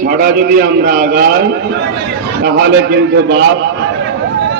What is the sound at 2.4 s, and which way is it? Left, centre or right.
Speech, right.